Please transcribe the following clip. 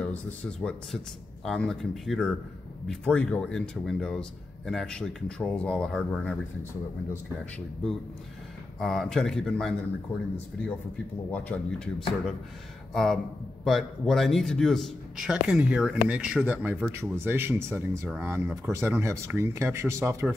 This is what sits on the computer before you go into Windows and actually controls all the hardware and everything so that Windows can actually boot. I'm trying to keep in mind that I'm recording this video for people to watch on YouTube, sort of. But what I need to do is check in here and make sure that my virtualization settings are on. And of course, I don't have screen capture software.